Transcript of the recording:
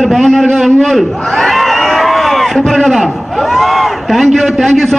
బాగున్నారుగా Ongole? Super కదా. Thank you, thank you so.